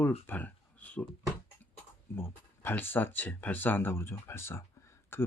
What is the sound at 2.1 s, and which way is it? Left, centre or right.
Speech, left.